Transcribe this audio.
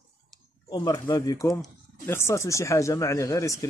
ومرحبا بكم. اللي خصاتو شي حاجة ما عليه غير.